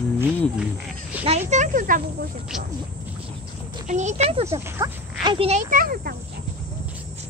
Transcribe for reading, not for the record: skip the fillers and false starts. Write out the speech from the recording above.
나 일단서 잡고 싶어. 아니, 일단서 잡을까? 아니, 그냥 일단서 잡을게.